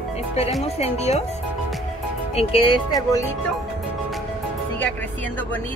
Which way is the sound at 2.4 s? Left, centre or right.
Left.